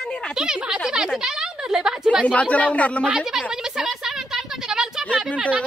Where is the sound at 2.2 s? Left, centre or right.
Left.